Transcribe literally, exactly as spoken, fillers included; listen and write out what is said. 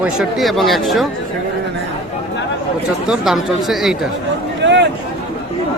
পঁয়ষট্টি এবং একশো পঁচাত্তর দাম চলছে এইটার।